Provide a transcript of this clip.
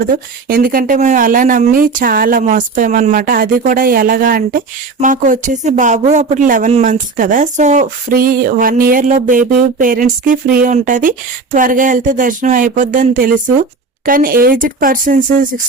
ఎందుకంటే మేము అలా నమ్మి చాలా మోసపోయామన్నమాట. అది కూడా ఎలాగా అంటే మాకు వచ్చేసి బాబు అప్పుడు 11 మంత్స్ కదా, సో ఫ్రీ 1 ఇయర్లో బేబీ పేరెంట్స్కి ఫ్రీ ఉంటుంది, త్వరగా వెళ్తే దర్శనం అయిపోద్ది అని తెలుసు. కానీ ఏజ్డ్ పర్సన్స్ 6